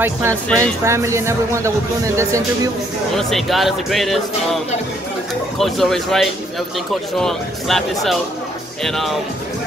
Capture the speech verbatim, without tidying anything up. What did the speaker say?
Fight fans, friends, family, and everyone that will tune in this interview? I want to say God is the greatest. Um, coach is always right. If everything coach is wrong, slap yourself. And um,